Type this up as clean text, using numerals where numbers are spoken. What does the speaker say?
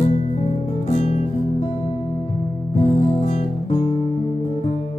(no speech)